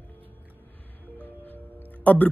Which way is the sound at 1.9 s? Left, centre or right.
Left.